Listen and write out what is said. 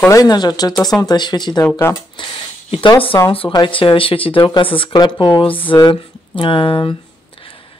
Kolejne rzeczy to są te świecidełka. I to są, słuchajcie, świecidełka ze sklepu z